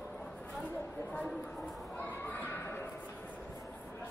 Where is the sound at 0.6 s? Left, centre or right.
Centre.